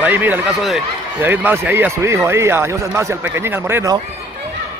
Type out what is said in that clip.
Ahí mira el caso de David Marcia ahí, a su hijo ahí, a José Marcia, al pequeñín, al moreno.